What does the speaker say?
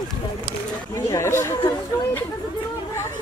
Меняешь.